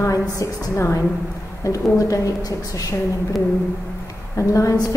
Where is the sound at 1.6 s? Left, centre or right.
Left.